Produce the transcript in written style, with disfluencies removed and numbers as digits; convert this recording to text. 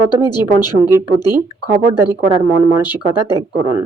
প্রথমে জীবন সঙ্গীর প্রতি খবরদারি করার মন মানসিকতা ত্যাগ করুন।